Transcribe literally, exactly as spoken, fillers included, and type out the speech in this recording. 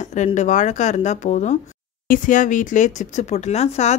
ரெண்டு வாழைக்காய் இருந்தால் போதும், ஈஸியாக வீட்டிலே சிப்ஸு போட்டுடலாம். சாதம்.